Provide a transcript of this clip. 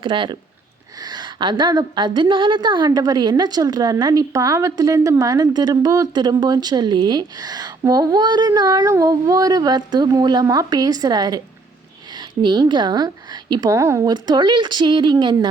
இருக்கிறாரு. அதான் அதனால தான் ஆண்டவர் என்ன சொல்கிறாருன்னா, நீ பாவத்திலேருந்து மனம் திரும்ப திரும்பன்னு சொல்லி ஒவ்வொரு நாளும் ஒவ்வொரு வார்த்தை மூலமாக பேசுகிறாரு. நீங்கள் இப்போ ஒரு தொழில் செய்கிறீங்கன்னா.